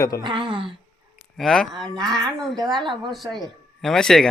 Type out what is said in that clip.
का तुला? हा? नाही, आणून देवाला मस्त आहे. हे माहिती आहे का?